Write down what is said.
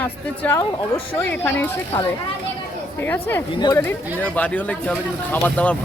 আসতে চাও অবশ্যই এখানে এসে খাবে, ঠিক আছে? বলে দিন। টিনের বাড়ি হলে কি হবে, কিন্তু খাবার দাবার।